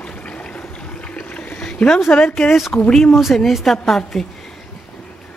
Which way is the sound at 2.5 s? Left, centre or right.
Centre.